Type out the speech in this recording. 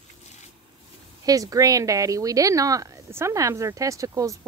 His granddaddy. We did not, sometimes their testicles